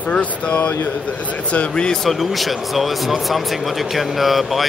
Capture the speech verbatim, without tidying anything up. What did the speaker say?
First, uh, you, it's a real solution, so it's not something what you can uh, buy.